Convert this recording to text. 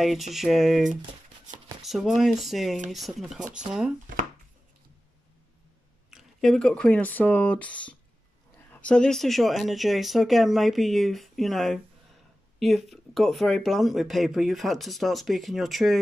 Age as you. So why is the Seven of Cups there? Yeah, we've got Queen of Swords. So this is your energy. So again, maybe you've, you know, you've got very blunt with people. You've had to start speaking your truth.